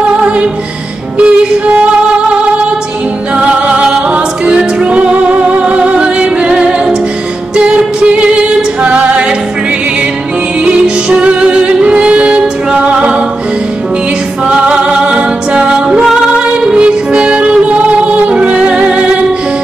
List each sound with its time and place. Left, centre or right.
1.1 s music: right
7.5 s a capella: centre
10.6 s music: right
14.4 s music: centre